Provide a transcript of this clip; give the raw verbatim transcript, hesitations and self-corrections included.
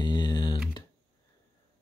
And